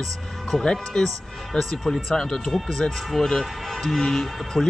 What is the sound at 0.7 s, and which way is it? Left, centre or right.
Speech, centre.